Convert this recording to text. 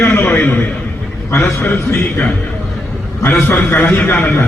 എന്ന് പറയുന്നത് പരസ്പരം സ്നേഹിക്കാൻ, പരസ്പരം കലഹിക്കാനല്ല.